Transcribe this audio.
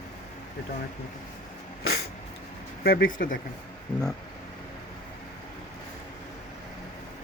এটা অনেক মোটা। ফ্যাব্রিক্সটা দেখেন। না।